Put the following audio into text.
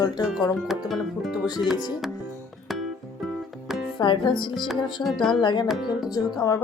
জলটা গরম করতে মানে ফুটতে বসিয়ে দিয়েছি। Fried rice chilli চিকেনের সঙ্গে ডাল লাগে না, কিন্তু যেহেতু আমার।